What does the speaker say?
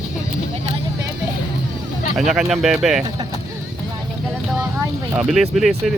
Kanya-kanyang bebe. Kanya-kanyang bebe. Kanya-kanyang daw ang kain. Ah, bilis, bilis, bilis.